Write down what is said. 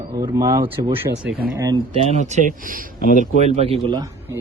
ওর মা হচ্ছে বসে আছে এখানে। অ্যান্ড then হচ্ছে আমাদের কোয়েল পাখিগুলা।